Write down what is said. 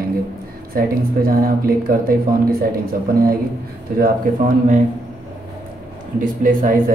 Settings पे जाना है और क्लिक करते ही फ़ोन की सेटिंग्स ओपन हो जाएगी। तो जो आपके फ़ोन में डिस्प्ले साइज़ है।